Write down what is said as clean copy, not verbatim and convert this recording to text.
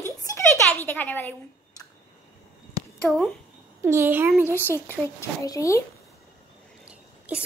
Secret diary दिखाने वाली हूँ। तो ये है मेरी सीक्रेट डायरी।